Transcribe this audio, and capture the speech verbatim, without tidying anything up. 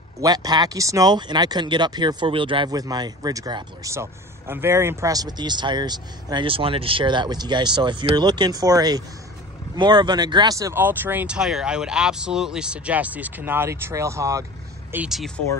Wet packy snow, and I couldn't get up here four-wheel drive with my Ridge Grappler. So I'm very impressed with these tires, and I just wanted to share that with you guys. So if you're looking for a more of an aggressive all-terrain tire, I would absolutely suggest these Kanati Trailhog A T four.